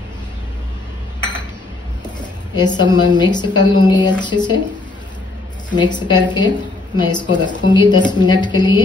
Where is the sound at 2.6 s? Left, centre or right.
Centre.